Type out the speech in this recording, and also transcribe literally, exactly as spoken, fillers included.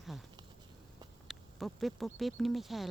ค่ะ ปุ๊บปิ๊บปุ๊บปิ๊บนี่ไม่ใช่